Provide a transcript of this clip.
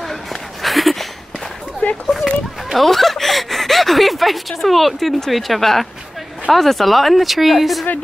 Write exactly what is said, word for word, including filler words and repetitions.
They're coming. Oh, we've both just walked into each other. Oh, there's a lot in the trees.